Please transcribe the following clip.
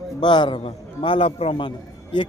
बर बर, मालाप्रमाणे.